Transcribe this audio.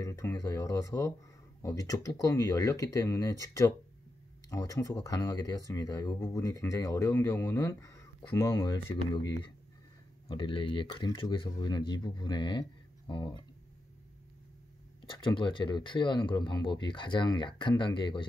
를 통해서 열어서 위쪽 뚜껑이 열렸기 때문에 직접 청소가 가능하게 되었습니다. 이 부분이 굉장히 어려운 경우는 구멍을 지금 여기 릴레이의 그림 쪽에서 보이는 이 부분에 잡전부활제를 투여하는 그런 방법이 가장 약한 단계의 것이.